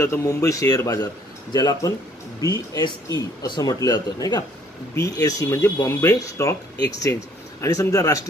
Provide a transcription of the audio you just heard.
जातं मुंबई शेअर बाजार, ज्याला आपण BSE असं म्हटलं जातं, नाही का? BSE म्हणजे बॉम्बे स्टॉक एक्सचेंज. आणि समजा राष्ट्रीय